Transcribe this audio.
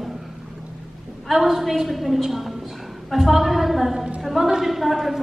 I was faced with many challenges. My father had left, my mother did not earn.